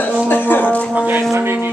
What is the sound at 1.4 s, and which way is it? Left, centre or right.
Speech, right.